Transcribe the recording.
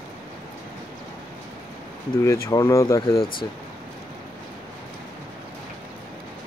দূরে ঝর্ণাও দেখা যাচ্ছে।